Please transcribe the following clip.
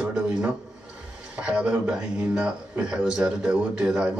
Soo dhaweyno waxyaabahay u baahan yihiinna wixii wasaaradda awooddeeda ay.